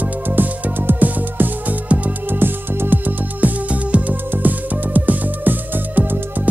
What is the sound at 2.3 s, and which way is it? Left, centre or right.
Music, right.